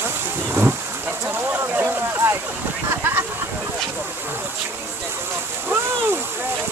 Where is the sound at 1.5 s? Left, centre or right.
Right.